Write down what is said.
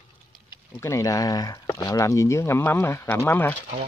Cái này là làm gì chứ, ngâm mắm hả? Làm mắm hả?